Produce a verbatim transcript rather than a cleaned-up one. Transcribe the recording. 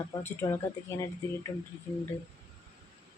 അപ്പോൾ ചുറ്റുവിളക്ക് കത്തിക്കാനായിട്ട് തിരിയിട്ടുകൊണ്ടിരിക്കുന്നുണ്ട്.